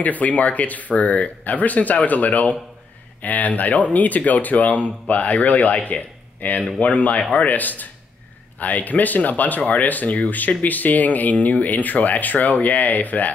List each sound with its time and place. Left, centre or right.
0.0 s speech: left